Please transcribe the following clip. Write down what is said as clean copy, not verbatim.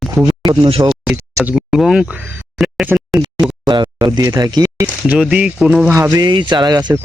খুবই যত্ন সহকারে এবং দিয়ে থাকি। যদি কোনোভাবেই চারা গাছের।